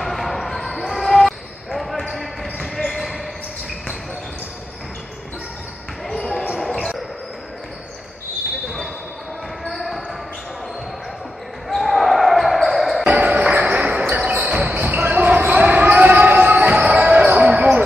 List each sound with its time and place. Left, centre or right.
0.0 s basketball bounce: centre
6.1 s basketball bounce: centre
9.7 s basketball bounce: centre
11.7 s basketball bounce: centre
13.1 s basketball bounce: right